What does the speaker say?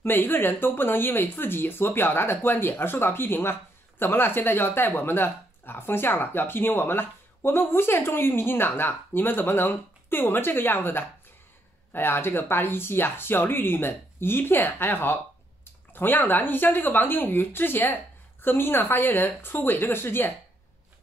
每一个人都不能因为自己所表达的观点而受到批评吗？怎么了？现在要带我们的风向了，要批评我们了。我们无限忠于民进党的，你们怎么能对我们这个样子的？哎呀，这个817呀，小绿绿们一片哀嚎。同样的，你像这个王定宇之前和民进党发言人出轨这个事件。